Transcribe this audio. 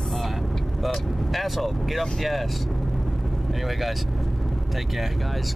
Alright. But asshole, get off the ass. Anyway, guys, take care. Hey guys.